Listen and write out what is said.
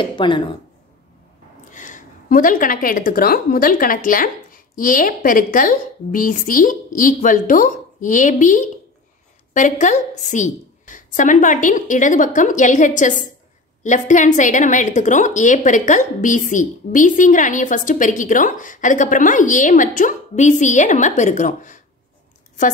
Check பண்ணணும். முதல் கணக்கை எடுத்துக்கிறோம். முதல் கணக்கில் ஏ பெருக்கல் PC equal to AB பெருக்கல் சி. சமன்பாட்டின் இடது பக்கம் LHS left hand சைடை நம்ம எடுத்துக்கிறோம். ஏ பெருக்கல் பிசி, பிசிங்கிற அணியை ஃபர்ஸ்ட் பெருக்கிக்கிறோம். அதுக்கப்புறமா ஏ மற்றும் பிசியை நம்ம பெருக்கிறோம்.